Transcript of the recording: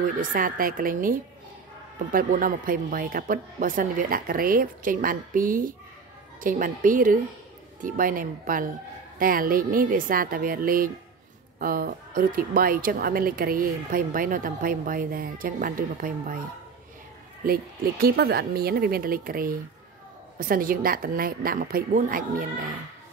ដោយសារតែកន្លែងនេះ7 4ដល់28 ការពិតបើសិនវាដាក់ការ៉េចេញបាន2 ចេញបាន2ឬទី3នៃ7 តែអាលេខនេះវាសារតែវាលេខឬទី3 អញ្ចឹងអត់មានលេខការ៉េ 28នៅតែ28ដែរ អញ្ចឹងបានឬ28។ លេខគីបវាអត់មាន វាមានតែលេខការ៉េ។ បើសិនជាយើងដាក់តំណែងដាក់24អាចមានដែរ។